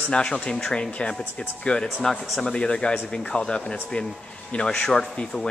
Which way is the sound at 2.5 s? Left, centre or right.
Centre.